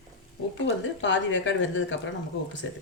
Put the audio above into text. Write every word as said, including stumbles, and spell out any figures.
உப்பு வந்து பாதி வேக்காடு வெந்ததுக்கப்புறம் நமக்கு உப்பு சேர்த்து.